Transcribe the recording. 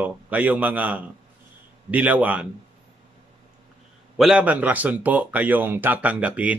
Kayong mga dilawan, wala man rason po kayong tatanggapin.